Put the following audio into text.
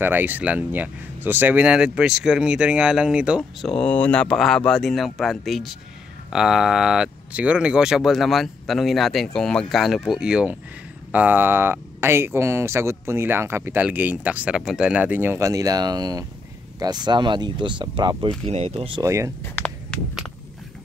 Rice land niya. So 700 per square meter nga lang nito. So napakahaba din ng frontage. Siguro negotiable naman. Tanungin natin kung magkano po yung ay kung sagot po nila ang capital gain tax. Tara, punta natin yung kanilang kasama dito sa property na ito. So ayan.